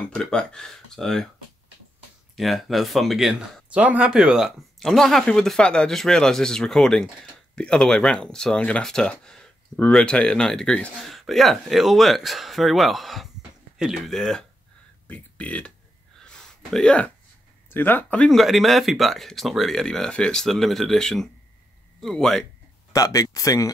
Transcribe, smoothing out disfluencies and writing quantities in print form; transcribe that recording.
And put it back. So yeah, let the fun begin. So I'm happy with that. I'm not happy with the fact that I just realised this is recording the other way round, so I'm going to have to rotate it 90 degrees. But yeah, it all works very well. Hello there, big beard. But yeah, see that? I've even got Eddie Murphy back. It's not really Eddie Murphy, it's the limited edition. Wait, that big thing.